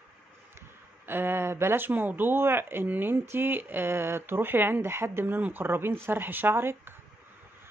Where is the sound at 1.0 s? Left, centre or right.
Right.